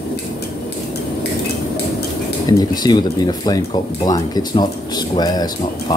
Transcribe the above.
And you can see with it being a Flamecut blank, it's not square, it's not